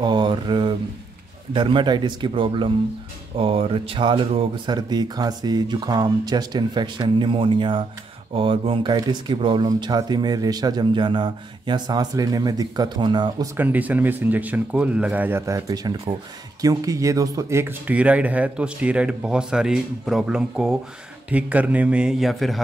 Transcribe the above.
और डर्मेटाइटिस की प्रॉब्लम और छाल रोग, सर्दी, खांसी, जुकाम, chest infection, pneumonia और ब्रोंकाइटिस की प्रॉब्लम, छाती में रेशा जम जाना या सांस लेने में दिक्कत होना, उस कंडीशन में इस इंजेक्शन को लगाया जाता है पेशेंट को। क्योंकि ये दोस्तों एक स्टीराइड है, तो स्टीराइड बहुत सारी प्रॉब्लम को ठीक करने में या फिर।